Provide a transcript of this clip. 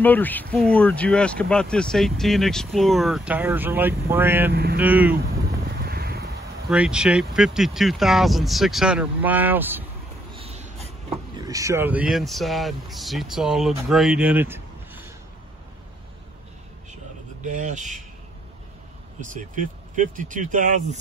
Motors Ford, you ask about this 18 Explorer. Tires are like brand new. Great shape, 52,600 miles. Get a shot of the inside. Seats all look great in it. Shot of the dash. Let's see, 52,000.